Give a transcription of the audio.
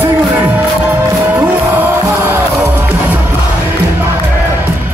Sigurni?